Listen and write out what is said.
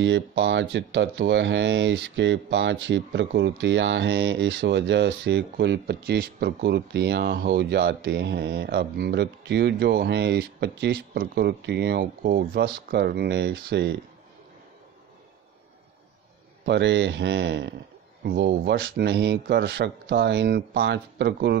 ये पांच तत्व हैं, इसके पांच ही प्रकृतियां हैं, इस वजह से कुल 25 प्रकृतियां हो जाती हैं। अब मृत्यु जो है इस 25 प्रकृतियों को वश करने से परे हैं, वो वश नहीं कर सकता इन पांच प्रकृति।